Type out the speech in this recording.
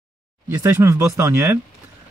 Jesteśmy w Bostonie.